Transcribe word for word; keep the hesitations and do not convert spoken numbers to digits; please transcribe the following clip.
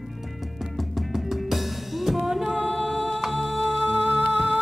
บ่นอ